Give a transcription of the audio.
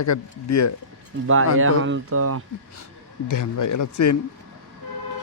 টাকা দিয়ে ভাই এখন তো দেখেন ভাই, এটা চেন।